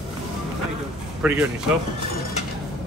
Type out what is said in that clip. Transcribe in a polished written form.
How you doing? Pretty good. And yourself?